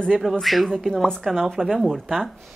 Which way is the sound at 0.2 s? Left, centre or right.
Centre.